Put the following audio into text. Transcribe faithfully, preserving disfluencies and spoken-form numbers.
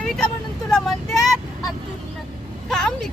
सेविका म्हणून तुला म्हणतात आणि तू न- काम बी.